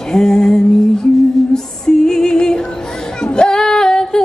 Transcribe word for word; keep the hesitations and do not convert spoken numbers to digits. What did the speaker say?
Can you see by the